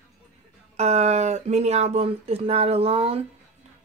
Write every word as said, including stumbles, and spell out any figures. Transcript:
uh, mini album is Not Alone.